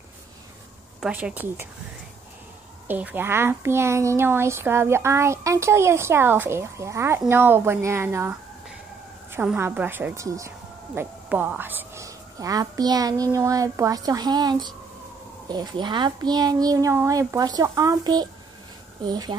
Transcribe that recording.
Brush your teeth. If you're happy and you know it, scrub your eye and kill yourself. If you have no banana, somehow brush your teeth like boss. If you're happy and you know it, brush your hands. If you're happy and you know it, brush your armpit. If you're